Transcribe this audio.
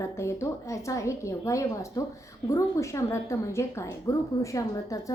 येतो, याचा एक योगायोग असतो. गुरुपुष्यामृत म्हणजे काय? गुरुपुष्यामृताचं.